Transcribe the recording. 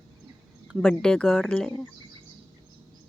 Birthday girl.